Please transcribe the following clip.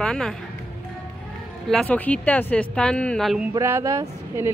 Rana. Las hojitas están alumbradas en el